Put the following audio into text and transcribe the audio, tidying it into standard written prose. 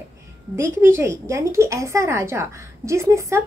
दिग्विजयी यानी कि ऐसा राजा जिसने सब